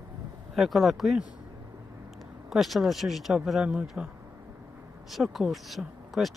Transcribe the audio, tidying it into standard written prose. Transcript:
Eccola qui. Questa è la Società Operaia Mutua Soccorso. Questo.